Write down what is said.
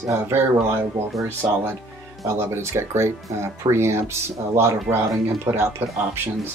Very reliable, very solid. I love it. It's got great preamps, a lot of routing, input-output options.